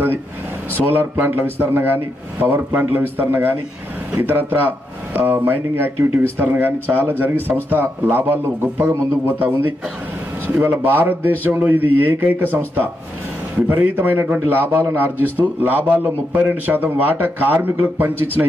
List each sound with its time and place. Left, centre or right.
0.7 s speech: right
10.4 s speech: right